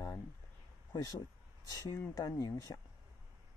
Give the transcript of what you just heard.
然会受清单影响。